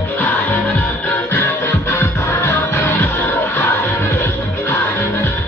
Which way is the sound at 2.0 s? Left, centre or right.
Left.